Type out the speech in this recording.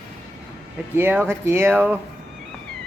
ไข่เจียว ไข่เจียว